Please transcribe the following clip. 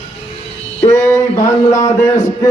এই বাংলাদেশকে।